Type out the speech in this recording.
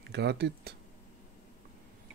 Got it.